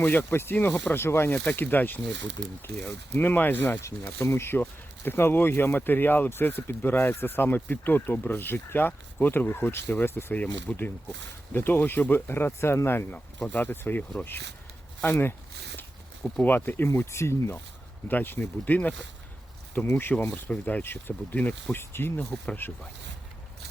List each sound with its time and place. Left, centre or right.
0.0 s speech: left
1.5 s speech: left
15.0 s a sound: left
16.4 s speech: left
18.1 s speech: left
21.8 s speech: left